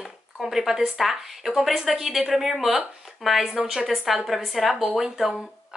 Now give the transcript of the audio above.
Comprei pra testar. Eu comprei esse daqui e dei pra minha irmã, mas não tinha testado pra ver se era boa, então.